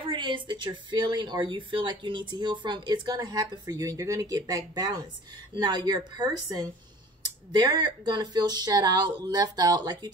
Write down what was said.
Whatever it is that you're feeling or you feel like you need to heal from, it's going to happen for you and you're going to get back balance. Now, your person, they're going to feel shut out, left out, like you.